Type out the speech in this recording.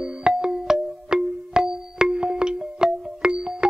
(no speech)